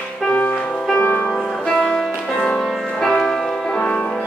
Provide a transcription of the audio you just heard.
(no speech)